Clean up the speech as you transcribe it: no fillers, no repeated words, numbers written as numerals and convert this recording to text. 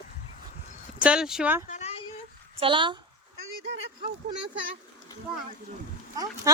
चल शिवा, चला. खाऊ कुणाचा?